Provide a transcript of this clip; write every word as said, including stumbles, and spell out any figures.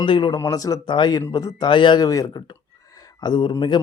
குழந்தைகளோட மனசில் தாய் என்பது தாயாகவே இருக்கட்டும். அது ஒரு மிக.